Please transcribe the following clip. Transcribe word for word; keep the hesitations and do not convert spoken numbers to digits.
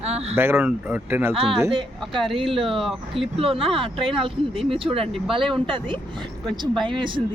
Background train వెళ్తుంది. అదే ఒక రీల్, ఒక క్లిప్లోన ట్రైన్ వెళ్తుంది, మీరు చూడండి, భలే ఉంటుంది. కొంచెం భయం వేసింది.